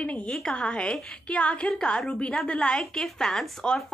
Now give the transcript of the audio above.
ने ये कहा है कि आखिरकार रुबीना दिलैक के फैंस और।